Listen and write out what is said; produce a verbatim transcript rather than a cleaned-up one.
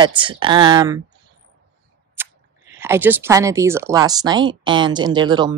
But, um, I just planted these last night, and in their little